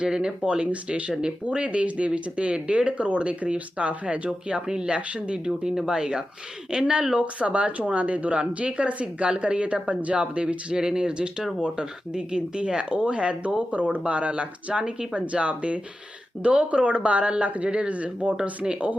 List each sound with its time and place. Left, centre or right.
0.0 s speech: right
4.6 s speech: centre
4.9 s speech: right